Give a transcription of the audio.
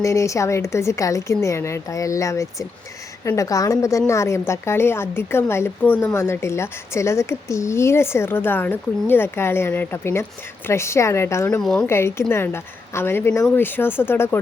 ശേഷം അവ എടുത്ത് വെച്ച് കളിക്കുന്നതാണ് കേട്ടോ. എല്ലാം വെച്ച് കണ്ടോ, കാണുമ്പോൾ തന്നെ അറിയാം തക്കാളി അധികം വലുപ്പമൊന്നും വന്നിട്ടില്ല. ചിലതൊക്കെ തീരെ ചെറുതാണ്, കുഞ്ഞു തക്കാളിയാണ് കേട്ടോ. പിന്നെ ഫ്രഷാണ് കേട്ടോ. അതുകൊണ്ട് മോൻ കഴിക്കുന്ന കണ്ടോ, അവന് പിന്നെ നമുക്ക് വിശ്വാസത്തോടെ.